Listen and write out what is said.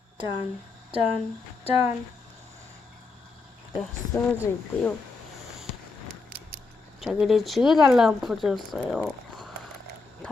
짠, 짠, 짠. 네, 쓰러져 있고요. 자기를 죽여달라는 포즈였어요.